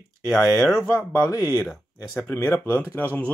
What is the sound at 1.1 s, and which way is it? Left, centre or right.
Speech, left.